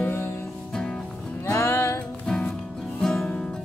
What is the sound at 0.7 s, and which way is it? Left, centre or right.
Music, centre.